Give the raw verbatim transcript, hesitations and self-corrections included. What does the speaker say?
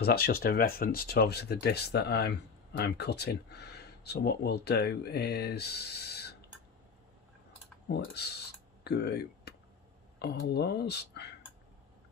Because that's just a reference to obviously the disc that I'm I'm cutting. So what we'll do is let's group all those.